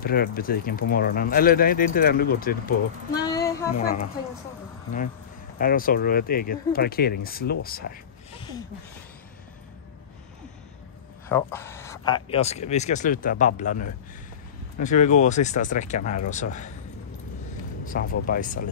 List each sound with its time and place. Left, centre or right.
0.0 s speech: left
3.1 s female singing: centre
3.8 s speech: left
5.6 s speech: left
8.4 s rub: centre
11.2 s speech: centre
17.8 s speech: left